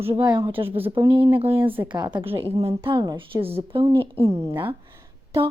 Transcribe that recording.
Używają chociażby zupełnie innego języka, a także ich mentalność jest zupełnie inna, to